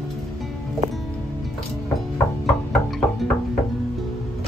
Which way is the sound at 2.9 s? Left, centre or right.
Centre.